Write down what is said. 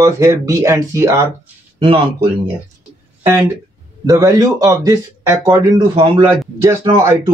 Because here B and C are noncollinear. And the value of this according to formula just now I